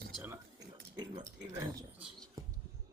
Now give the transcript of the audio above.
Chana, iba, iba.